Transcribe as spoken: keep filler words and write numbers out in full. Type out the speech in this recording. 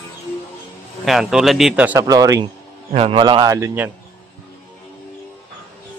Ayan, tulad dito sa flooring. Ayan, walang alon yan.